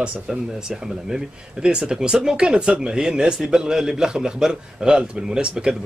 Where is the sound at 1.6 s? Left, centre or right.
Centre.